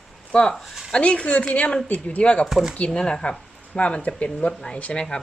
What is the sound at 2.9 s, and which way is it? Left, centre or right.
Speech, centre.